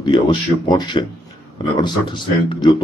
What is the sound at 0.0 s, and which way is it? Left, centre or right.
A man's voice, centre.